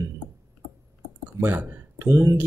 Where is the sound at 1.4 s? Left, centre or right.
Right.